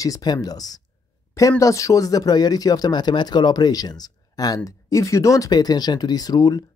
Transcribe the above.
Is PEMDAS. PEMDAS shows the priority of the mathematical operations, and if you don't pay attention to this rule,